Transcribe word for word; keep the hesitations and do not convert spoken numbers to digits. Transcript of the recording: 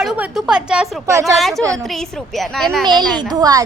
બધું પચાસ રૂપિયા, આ જો પચાસ રૂપિયાનું. ત્રીસ રૂપિયા. ના, ના, એ મેં ના, ના. લીધું.